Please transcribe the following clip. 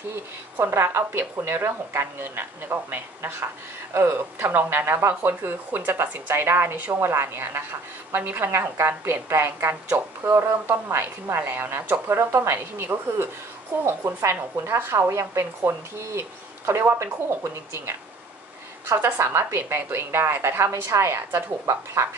ที่คนรักเอาเปรียบคุณในเรื่องของการเงินอะนึกออกไหมนะคะ เออทำนองนั้นนะบางคนคือคุณจะตัดสินใจได้ในช่วงเวลาเนี้ยนะคะ มันมีพลังงานของการเปลี่ยนแปลงการจบเพื่อเริ่มต้นใหม่ขึ้นมาแล้วนะจบเพื่อเริ่มต้นใหม่ในที่นี้ก็คือ คู่ของคุณแฟนของคุณถ้าเขายังเป็นคนที่เขาเรียกว่าเป็นคู่ของคุณจริงๆอะ เขาจะสามารถเปลี่ยนแปลงตัวเองได้ แต่ถ้าไม่ใช่อ่ะจะถูกแบบผลัก